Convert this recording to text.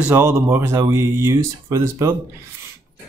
These are all the morphers that we used for this build.